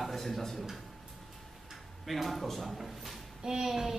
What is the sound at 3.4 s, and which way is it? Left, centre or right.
Speech, right.